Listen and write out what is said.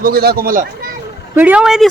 बघू, दाखव मला. व्हिडिओ मध्ये.